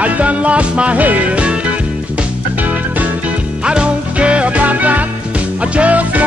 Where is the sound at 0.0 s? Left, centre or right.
Right.